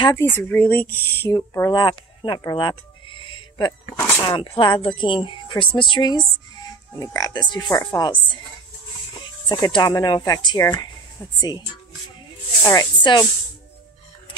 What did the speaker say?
I have these really cute burlap, not burlap, but plaid looking Christmas trees. Let me grab this before it falls. It's like a domino effect here. Let's see. All right, so